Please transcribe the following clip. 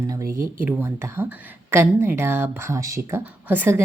ಅವರಿಗೆ ಇರುವಂತಹ ಕನ್ನಡ ಭಾಷಿಕ.